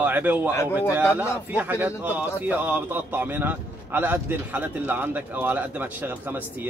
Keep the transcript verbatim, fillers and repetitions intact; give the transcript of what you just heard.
عبوة أو بتاع، عبوة كاملة، لا في حاجات ممكن اللي انت بتقطع. آه في آه بتقطع منها على قد الحالات اللي عندك أو على قد ما هتشتغل خمس أيام.